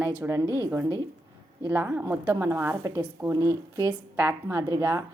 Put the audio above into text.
చూడండి, ఇగోండి ఇలా మొత్తం మనం ఆరపెట్టేసుకొని ఫేస్ ప్యాక్ మాదిరిగా.